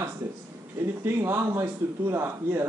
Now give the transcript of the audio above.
Masters, ele tem lá uma estrutura hierárquica.